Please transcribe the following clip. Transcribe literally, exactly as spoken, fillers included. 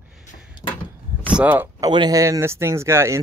So I went ahead and this thing's got in.